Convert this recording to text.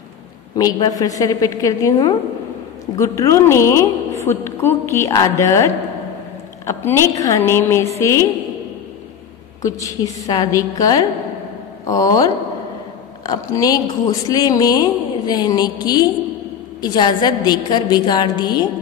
मैं एक बार फिर से रिपीट करती हूँ। गुटरू ने फुदकू की आदत अपने खाने में से कुछ हिस्सा देकर और अपने घोंसले में रहने की इजाज़त देकर बिगाड़ दी।